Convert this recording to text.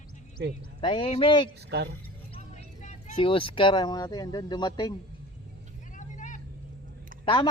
Okay. Tahimik! Oscar. Si Oscar ang mga to, yan doon, dumating. Tama.